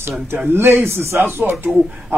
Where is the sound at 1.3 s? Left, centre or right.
Right.